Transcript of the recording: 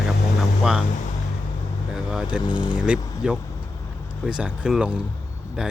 นะครับห้องน้ำกว้าง แล้วก็จะมีลิฟต์ยก ผู้โดยสารขึ้นลงได้